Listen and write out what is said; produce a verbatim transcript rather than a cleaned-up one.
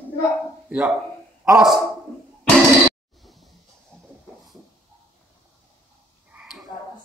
Hyvä. Ja alas!